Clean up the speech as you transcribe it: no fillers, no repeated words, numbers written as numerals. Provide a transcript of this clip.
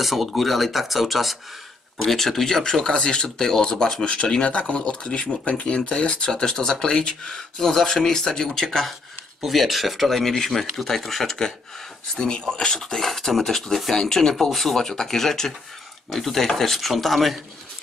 Są od góry, ale i tak cały czas powietrze tu idzie. A przy okazji jeszcze tutaj, o, zobaczmy szczelinę taką odkryliśmy, pęknięte jest, trzeba też to zakleić. To są zawsze miejsca, gdzie ucieka powietrze. Wczoraj mieliśmy tutaj troszeczkę z tymi, o, jeszcze tutaj chcemy też tutaj piańczyny pousuwać, o takie rzeczy. No i tutaj też sprzątamy.